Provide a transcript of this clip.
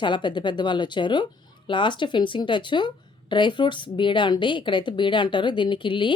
చాలా పెద్ద పెద్ద వాళ్ళు వచ్చారు. Last finishing touch dry fruits బీడా అండి. ఇక్కడైతే బీడా అంటారు దీన్ని, కిల్లి.